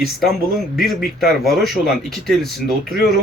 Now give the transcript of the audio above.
İstanbul'un bir miktar varoş olan İkitelli'sinde oturuyorum.